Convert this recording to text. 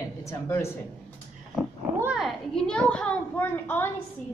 It's embarrassing. What? You know how important honesty.